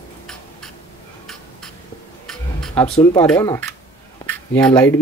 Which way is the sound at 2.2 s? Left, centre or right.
Centre.